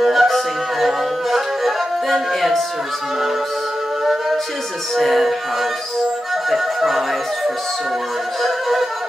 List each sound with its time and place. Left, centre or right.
0.0 s music: centre
4.0 s music: centre
8.4 s music: centre